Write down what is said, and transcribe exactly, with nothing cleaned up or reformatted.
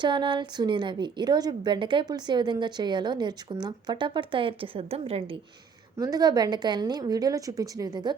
Channel సునీనవి. ఈరోజు బెండకాయ పులుసు ఏ విధంగా చేయాలో నేర్చుకుందాం. ఫటాఫట్ తయారు చేసేద్దాం రండి. ముందుగా బెండకాయలని వీడియోలో చూపించిన విధంగా.